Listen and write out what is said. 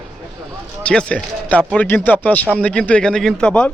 ঠিক আছে। তারপরে কিন্তু আপনার সামনে কিন্তু এখানে কিন্তু আবার।